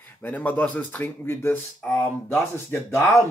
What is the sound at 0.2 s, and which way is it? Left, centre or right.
Speech, centre.